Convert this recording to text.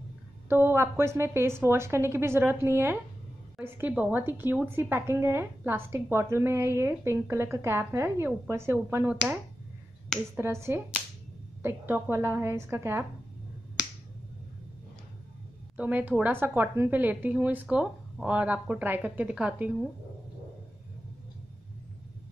तो आपको इसमें फेस वॉश करने की भी ज़रूरत नहीं है। इसकी बहुत ही क्यूट सी पैकिंग है, प्लास्टिक बॉटल में है ये, पिंक कलर का कैप है, ये ऊपर से ओपन होता है इस तरह से, टिकटॉक वाला है इसका कैप। तो मैं थोड़ा सा कॉटन पे लेती हूँ इसको और आपको ट्राई करके दिखाती हूँ।